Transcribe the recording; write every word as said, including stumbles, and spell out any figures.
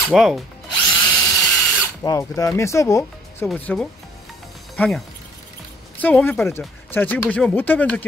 Wow. Wow. 그 다음에 서보, 서보, 서보. 방향. 서보 엄청 빠르죠. 자, 지금 보시면 모터 변속기.